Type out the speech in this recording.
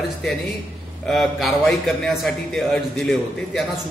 अर्ज त्यांनी कारवाई करण्यासाठी ते अर्ज दिले होते, त्यांना.